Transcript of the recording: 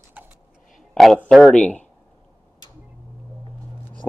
Out of 30.